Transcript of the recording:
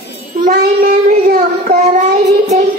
My name is Omkar. I read in